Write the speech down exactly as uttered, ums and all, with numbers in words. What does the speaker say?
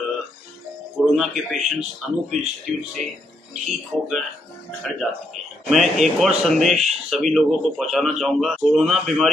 Corona के patients Anoop institute से ठीक होकर घर जा सके हैं। मैं एक और संदेश सभी लोगों को पहुंचाना चाहूँगा, कोरोना बीमारी।